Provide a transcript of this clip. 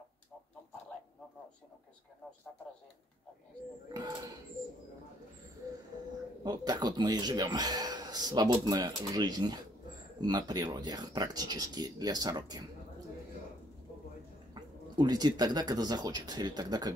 No, no en parlem, no, sinó que és que no està present aquesta. Вот так вот мы и живем. Свободная жизнь на природе, практически для сороки. Улетит тогда, когда захочет, или тогда, когда